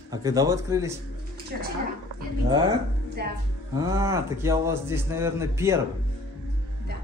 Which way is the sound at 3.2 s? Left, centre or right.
Right.